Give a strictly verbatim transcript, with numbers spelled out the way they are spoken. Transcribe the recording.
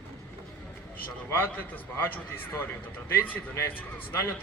Шанувати та збагачувати історію та традиції Донецького національного.